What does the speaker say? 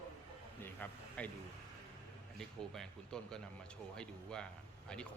นี่ครับให้ดู อันนี้โคแมนคุณต้นก็นำมาโชว์ให้ดูว่าอันนี้ของ